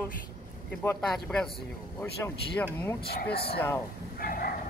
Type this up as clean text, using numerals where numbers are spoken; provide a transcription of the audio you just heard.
E boa tarde, Brasil. Hoje é um dia muito especial.